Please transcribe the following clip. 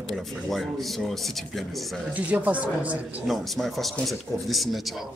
For a while, so si kipya necessarily. It is your first concert? No, it's my first concert of this nature.